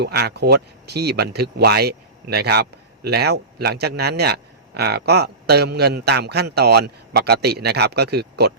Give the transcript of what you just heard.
QR code ที่บันทึกไว้นะครับ แล้วหลังจากนั้นเนี่ย ก็เติมเงินตามขั้นตอนปกตินะครับ ก็คือกด